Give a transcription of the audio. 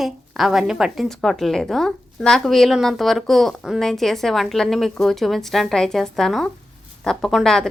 అవన్నీ పట్టించుకోవట్లేదు. నాకు వీలున్నంత వరకు నేను చేసే వంటలన్నీ మీకు చూపించడానికి ట్రై చేస్తాను. తప్పకుండా.